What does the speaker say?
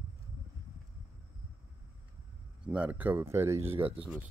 It's not a cover pad, you just got this little